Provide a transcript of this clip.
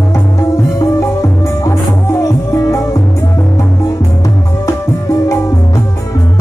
Asik.